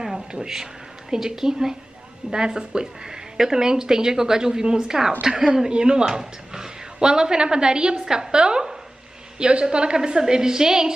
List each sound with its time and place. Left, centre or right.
1.1 s a woman's voice: centre
5.3 s speech: right
6.0 s a woman's voice: centre